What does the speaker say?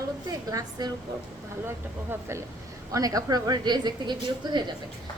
আলোতে গ্লাসের উপর খুব ভালো একটা প্রভাব ফেলে। অনেক আপুরা পরে ড্রেস দেখতে গিয়ে বিরক্ত হয়ে যাবে।